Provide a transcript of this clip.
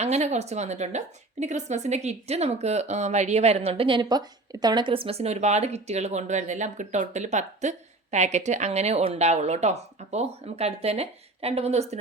അങ്ങനെ കുറച്ച് വന്നിട്ടുണ്ട്. പിന്നെ ക്രിസ്മസിന്റെ കിറ്റ് നമുക്ക് വഴിയെ വരുന്നുണ്ട്. ഞാനിപ്പോൾ ഇത്തവണ ക്രിസ്മസിന് ഒരുപാട് കിറ്റുകൾ കൊണ്ടുവരുന്നില്ല. നമുക്ക് ടോട്ടൽ 10 പാക്കറ്റ് അങ്ങനെ ഉണ്ടാവുള്ളൂ കേട്ടോ. അപ്പോൾ നമുക്ക് അടുത്ത് തന്നെ 2-3 ദിവസത്തിനുള്ളിൽ.